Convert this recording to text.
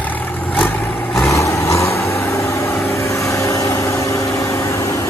(no speech)